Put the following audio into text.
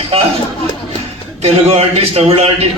Telugu artist, Tamil artist.